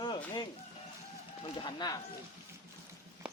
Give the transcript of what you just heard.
นิ่ง มันจะหันหน้า